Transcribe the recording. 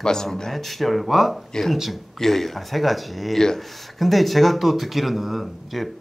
맞습니다. 그다음에 출혈과 통증. 예. 아, 세 가지. 예. 근데 제가 또 듣기로는 이제